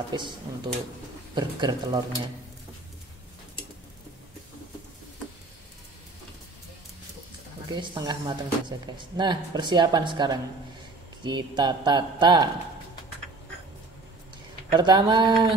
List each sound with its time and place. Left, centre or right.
1.3 s speech: centre
7.7 s speech: centre
14.7 s speech: centre